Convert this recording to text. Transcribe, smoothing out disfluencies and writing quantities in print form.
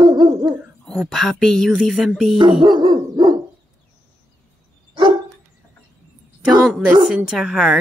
Oh, Poppy, you leave them be. Don't listen to her.